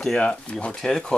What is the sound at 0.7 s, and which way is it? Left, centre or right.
Speech, centre.